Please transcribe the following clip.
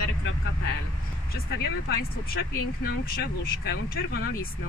Przedstawiamy Państwu przepiękną krzewuszkę czerwonolistną.